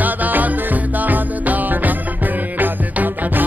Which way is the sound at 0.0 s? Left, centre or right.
Right.